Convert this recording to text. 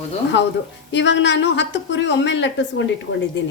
ಹೌದು, ಇವಾಗ ನಾನು 10 ಪೂರಿ ಒಮ್ಮೆ ಲಟ್ಟಿಸ್ಕೊಂಡು ಇಟ್ಕೊಂಡಿದ್ದೀನಿ.